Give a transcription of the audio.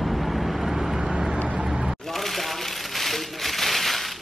A lot about it and made my decision.